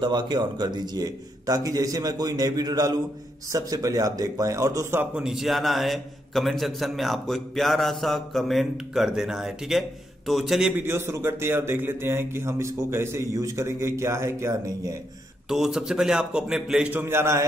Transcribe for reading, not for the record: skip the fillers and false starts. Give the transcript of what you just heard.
दबा के ऑन कर दीजिए, ताकि जैसे मैं कोई नई वीडियो डालूं सबसे पहले आप देख पाएं। और दोस्तों आपको नीचे आना है, कमेंट सेक्शन में आपको एक प्यारा सा कमेंट कर देना है, ठीक है। तो चलिए वीडियो शुरू करते हैं और देख लेते हैं कि हम इसको कैसे यूज करेंगे, क्या है क्या नहीं है। तो सबसे पहले आपको अपने प्ले स्टोर में जाना है।